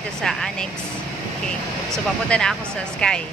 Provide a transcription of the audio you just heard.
Dito sa Annex. Okay. So, papunta na ako sa Sky.